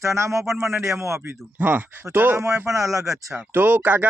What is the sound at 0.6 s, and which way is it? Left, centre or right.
Speech, right.